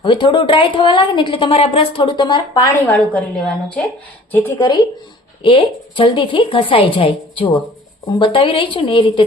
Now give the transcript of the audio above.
હવે થોડું ડ્રાય થવા લાગે ને એટલે તમારે આ બ્રશ થોડું તમારે પાણીવાળું કરી લેવાનું છે, જેથી કરી એ જલ્દીથી ઘસાઈ જાય. જુઓ, હું બતાવી રહી છું ને એ રીતે.